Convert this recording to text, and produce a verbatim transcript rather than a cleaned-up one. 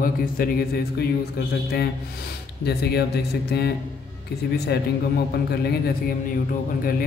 किस तरीके से इसको यूज़ कर सकते हैं। जैसे कि आप देख सकते हैं किसी भी सेटिंग को हम ओपन कर लेंगे। जैसे कि हमने यूट्यूब ओपन कर लिया।